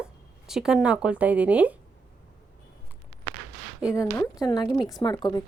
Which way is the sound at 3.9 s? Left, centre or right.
Centre.